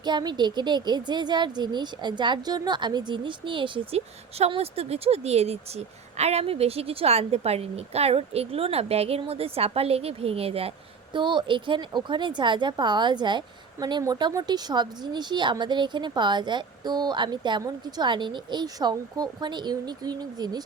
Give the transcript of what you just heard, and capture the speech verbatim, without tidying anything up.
আমি ডেকে ডেকে যে যার জিনিস, যার জন্য আমি জিনিস নিয়ে এসেছি, সমস্ত কিছু দিয়ে দিচ্ছি। আর আমি বেশি কিছু আনতে পারিনি, কারণ এগুলো না ব্যাগের মধ্যে চাপা লেগে ভেঙে যায়। তো এখানে ওখানে যা যা পাওয়া যায়, মানে মোটামুটি সব জিনিসই আমাদের এখানে পাওয়া যায়। তো আমি তেমন কিছু আনিনি। এই শঙ্খ ওখানে ইউনিক ইউনিক জিনিস।